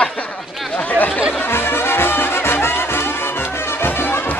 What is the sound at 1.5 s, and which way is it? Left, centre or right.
Music, left.